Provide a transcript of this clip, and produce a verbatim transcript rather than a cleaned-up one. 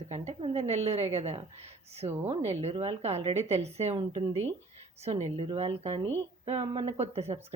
ఎందుకంటే మనది నెల్లూరే కదా. సో నెల్లూరు వాళ్ళకి ఆల్రెడీ తెలిసే ఉంటుంది. సో నెల్లూరు వాళ్ళు కానీ మన కొత్త సబ్స్క్రైబ్.